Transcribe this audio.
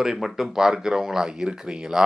மட்டும் பார்க்கிறவங்களா இருக்கிறீங்களா?